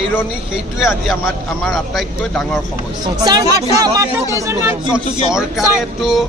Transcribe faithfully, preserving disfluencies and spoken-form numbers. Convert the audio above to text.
Irony, সেইটোৱে আজি আমাৰ আমাৰ আটাইতকৈ ডাঙৰ সমস্যা। ছাৰ, মাত্ৰ মাত্ৰ কেইজনমান চৰকাৰেতো।